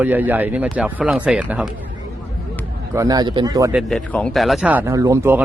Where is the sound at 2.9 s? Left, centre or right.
Centre.